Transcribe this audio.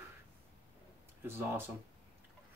This is awesome.